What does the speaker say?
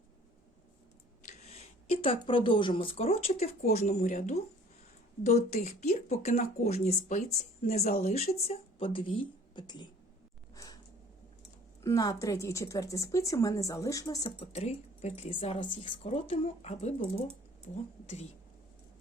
І так продовжимо скорочувати в кожному ряду до тих пір, поки на кожній спиці не залишиться по дві петлі. На третій і четвертій спиці в мене залишилося по три петлі. Зараз їх скоротимо, аби було по дві.